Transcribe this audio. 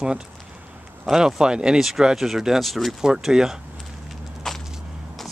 I don't find any scratches or dents to report to you.